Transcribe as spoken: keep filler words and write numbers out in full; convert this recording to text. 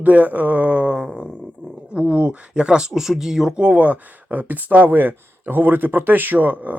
Е, у, якраз у судді Юркова е, підстави говорити про те, що